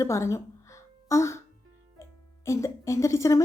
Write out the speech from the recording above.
പറഞ്ഞു. ആ, എന്താ ടീച്ചറമ്മേ?